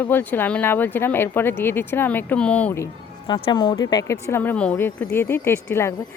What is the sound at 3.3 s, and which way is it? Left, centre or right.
Speech, left.